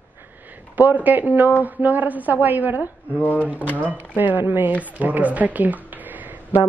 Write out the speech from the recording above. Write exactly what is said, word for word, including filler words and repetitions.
Porque no, no agarras esa agua ahí, ¿verdad? No, no. Voy a llevarme esta que está aquí. Vamos.